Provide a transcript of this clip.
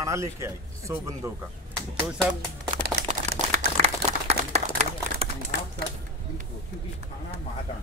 खाना लेके आए 100 बंदों का। तो सब आप सब इनको, क्योंकि खाना महादान।